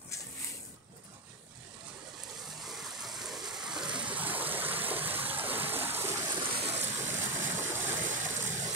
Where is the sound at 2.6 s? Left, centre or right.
Centre.